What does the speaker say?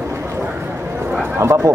Ambapo.